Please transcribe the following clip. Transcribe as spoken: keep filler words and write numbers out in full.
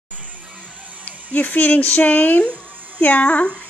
You feeding Shane? Yeah.